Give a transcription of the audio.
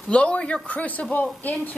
Lower your crucible into